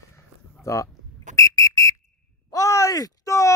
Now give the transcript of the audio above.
Vaihto!